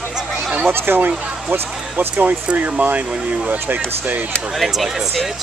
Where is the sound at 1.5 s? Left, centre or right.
Right.